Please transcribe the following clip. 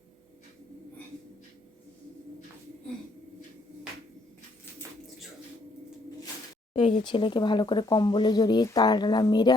তো এই যে ছেলেকে ভালো করে কম্বলে জড়িয়ে তালা টালা মেরে।